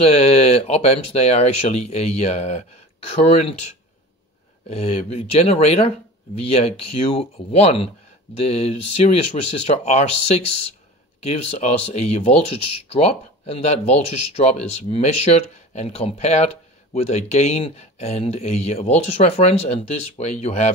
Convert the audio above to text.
Opamps, they are actually a current generator via Q1. The series resistor R6 gives us a voltage drop, and that voltage drop is measured and compared with a gain and a voltage reference, and this way you have